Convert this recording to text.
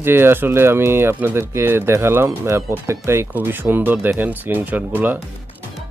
যে আসলে আমি আপনাদেরকে দেখালাম, প্রত্যেকটাই খুবই সুন্দর। দেখেন স্লিংশটগুলা।